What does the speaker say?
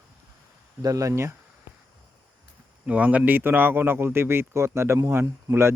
Dala niya. No, hanggang dito na ako na cultivate ko at nadamuhan mula.